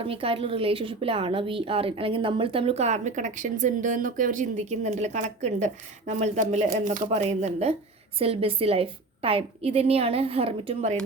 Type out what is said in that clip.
കാർമിക്കായിട്ടുള്ള റിലേഷൻഷിപ്പിലാണ്, V are in, അല്ലെങ്കിൽ നമ്മൾ തമ്മിൽ കാർമിക് കണക്ഷൻസ് ഉണ്ട് എന്നൊക്കെ അവർ ചിന്തിക്കുന്നുണ്ട്, കണക്കുണ്ട് നമ്മൾ തമ്മിൽ എന്നൊക്കെ പറയുന്നുണ്ട്. Celibacy life time, ഇതുതന്നെയാണ് ഹെർമിറ്റും പറയുന്നത്.